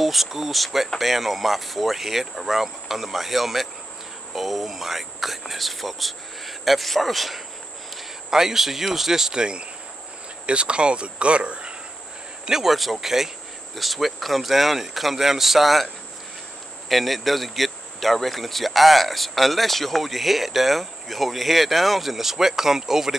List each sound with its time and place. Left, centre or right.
0.0 s speech: centre
8.3 s speech: centre; by 11.7 s right
12.4 s speech: centre
16.9 s speech: centre